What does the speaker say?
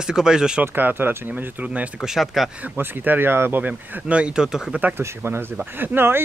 Tylko wejść do środka, to raczej nie będzie trudne, jest tylko siatka, moskiteria bowiem, no i to chyba tak to się chyba nazywa. No i